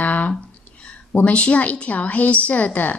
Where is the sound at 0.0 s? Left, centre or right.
Left.